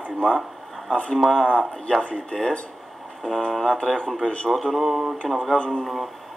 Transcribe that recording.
Άθλημα για αθλητές, να τρέχουν περισσότερο και να βγάζουν.